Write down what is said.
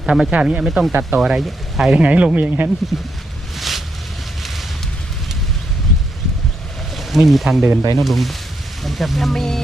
ธรรมชาติเงี้ยไม่ต้องตัดต่ออะไรเยอะถ่ายยังไงลงอย่างนั้น ไม่มีทางเดินไปเนอะลุง มันจะ จะมี